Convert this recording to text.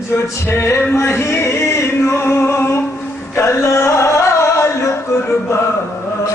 जो 6 महीनों का लाल कुर्बान।